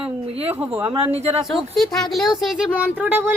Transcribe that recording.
ইয়ে হব, আমরা নিজেরা শক্তি থাকলেও সেই যে মন্ত্রটা বলে।